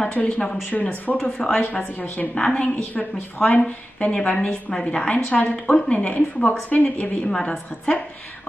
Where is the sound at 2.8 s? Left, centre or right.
Left; by 7.9 s centre.